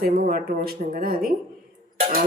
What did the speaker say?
ఏమో వాటర్ పోసినాం కదా, అది.